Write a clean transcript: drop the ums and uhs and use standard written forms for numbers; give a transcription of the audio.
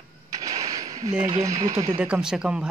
Legendary तो दे दे कम से कम भाई।